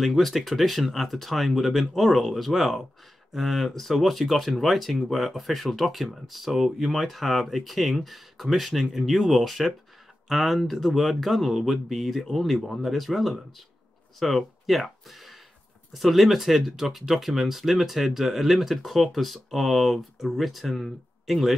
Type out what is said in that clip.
Linguistic tradition at the time would have been oral as well. So what you got in writing were official documents. So you might have a king commissioning a new warship, and the word gunnel would be the only one that is relevant. So yeah, so limited documents, a limited corpus of written English.